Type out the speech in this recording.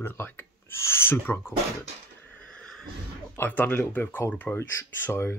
Like super unconfident. I've done a little bit of cold approach, so